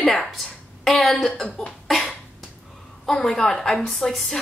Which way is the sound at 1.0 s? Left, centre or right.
Centre.